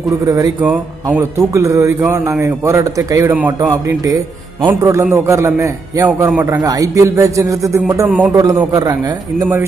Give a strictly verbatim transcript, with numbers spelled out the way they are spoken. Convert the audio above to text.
கொடுக்குற வரைக்கும், அவங்கள தூக்கிடுற வரைக்கும் நாங்கள் எங்கள் போராட்டத்தை கைவிட மாட்டோம் அப்படின்ட்டு மவுண்ட் ரோட்லேருந்து உட்காரலாமே, ஏன் உட்கார மாட்டாங்க? ஐபிஎல் பேட்சை நிறுத்தத்துக்கு மட்டும் மவுண்ட் ரோட்லேருந்து உட்காடுறாங்க. இந்த மாதிரி.